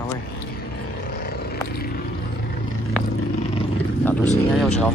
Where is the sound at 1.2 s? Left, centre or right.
Left.